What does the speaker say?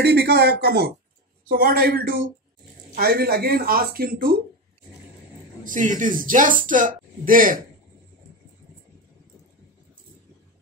Because I have come out. So what I will do, I will again ask him to see, it is just there.